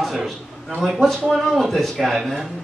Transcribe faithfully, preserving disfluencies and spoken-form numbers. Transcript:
And I'm like, what's going on with this guy, man?